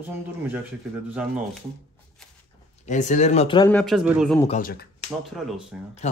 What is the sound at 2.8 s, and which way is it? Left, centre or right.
Speech, left.